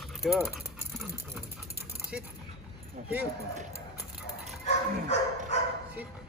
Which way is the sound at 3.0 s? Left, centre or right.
Right.